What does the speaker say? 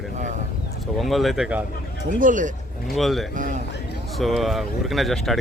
So Ongole అయితే కాదు. ఒంగోలే. ఒంగోలుదే. So ఊరికనే జస్ట్.